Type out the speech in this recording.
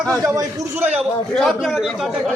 যাবো, আমি পুরশুড়া যাবো, সব জায়গাতে এই কাজটা।